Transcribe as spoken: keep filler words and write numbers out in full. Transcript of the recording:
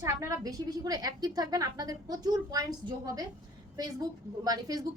আপনারা বেশি বেশি করে অ্যাক্টিভ থাকবেন, আপনাদের প্রচুর পয়েন্টস যোগ হবে। ফেসবুক মানে ফেসবুক।